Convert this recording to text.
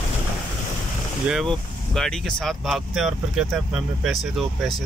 जो है वो गाड़ी के साथ भागते हैं और फिर कहते हैं हमें पैसे दो, पैसे।